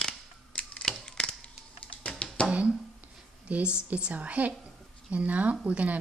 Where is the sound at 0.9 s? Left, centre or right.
Centre.